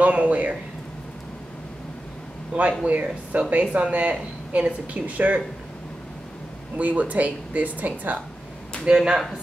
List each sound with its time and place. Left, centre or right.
0.0 s speech: right
2.8 s speech: right
6.8 s speech: right
8.8 s speech: centre